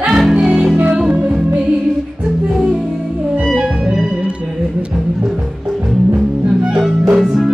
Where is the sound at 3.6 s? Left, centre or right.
Right.